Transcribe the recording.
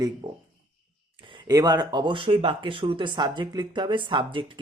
লিখব। এবার অবশ্যই বাক্যের শুরুতে সাবজেক্ট লিখতে হবে। সাবজেক্ট।